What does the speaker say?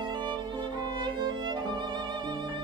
(no speech)